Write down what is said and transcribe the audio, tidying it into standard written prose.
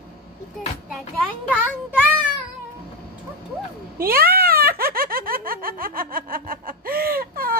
Dang, dang, dang. Yeah!